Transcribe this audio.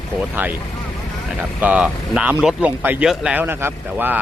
โขทัย นะครับ ก็น้ำลดลงไปเยอะแล้วนะครับ แต่ว่า